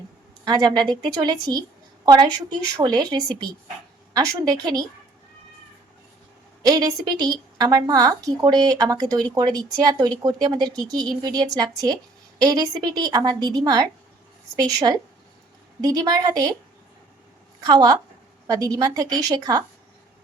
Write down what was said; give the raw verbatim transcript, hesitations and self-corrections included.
আজ আমরা দেখতে চলেছি কড়াইশুঁটি শোলের রেসিপি। আসুন দেখে নিই এই রেসিপিটি আমার মা কি করে আমাকে তৈরি করে দিচ্ছে আর তৈরি করতে আমাদের কি কি ইনগ্রিডিয়েন্টস লাগছে। এই রেসিপিটি আমার দিদিমার স্পেশাল, দিদিমার হাতে খাওয়া বা দিদিমার থেকেই শেখা।